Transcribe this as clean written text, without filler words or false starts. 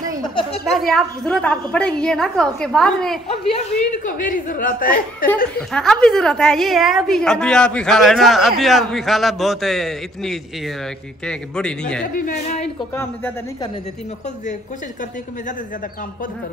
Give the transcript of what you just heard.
नहीं, वैसे आप जरूरत आपको पड़ेगी, ये ना कहो कि बाद में। अभी अभी इनको मेरी जरूरत है। हाँ, अभी जरूरत है, ये है अभी जो है ना, अभी आपकी खाला है ना, अभी आपकी खाला बहुत है, इतनी कि बड़ी नहीं है। अभी मैं ना इनको काम ज्यादा नहीं करने देती, मैं खुद कोशिश करती हूँ कि मैं ज्यादा से ज्यादा काम खुद करूँ।